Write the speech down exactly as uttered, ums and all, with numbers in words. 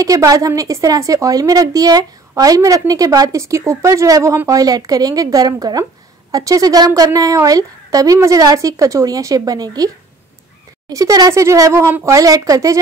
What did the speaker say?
के बाद हमने इस तरह से ऑयल में रख दिया है। ऑयल में रखने के बाद इसके ऊपर जो है वो हम ऑयल ऐड करेंगे गरम गरम। अच्छे से गरम करना है ऑयल, तभी मज़ेदार सी कचौरियाँ शेप बनेगी। इसी तरह से जो है वो हम ऑयल ऐड करते जाएंगे।